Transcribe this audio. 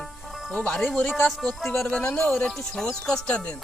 ও বাড়ি বুড়ি কাজ করতে পারবে না, ওর একটু সহজ কাজটা দেন।